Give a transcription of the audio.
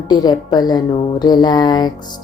రెప్పలను relax.